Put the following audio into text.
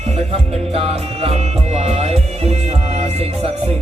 นะครับเป็นการรำถวายบูชาสิ่งศักดิ์สิทธิ์